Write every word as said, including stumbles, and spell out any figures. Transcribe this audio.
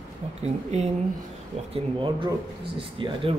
Walking in, walk-in wardrobe. This is the other